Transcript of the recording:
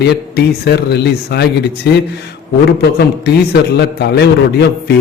Teaser release ஆகிடுச்சு. ஒரு பக்கம் டீசரில் தலைவருடைய